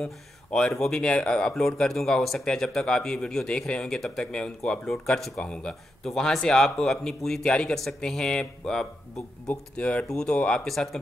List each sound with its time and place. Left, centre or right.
0.0 s speech: centre
9.5 s speech: left
10.6 s speech: centre